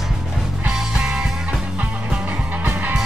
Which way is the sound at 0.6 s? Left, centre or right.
Centre.